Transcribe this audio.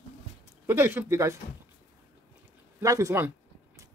Today is shrimp day, guys. Life is one.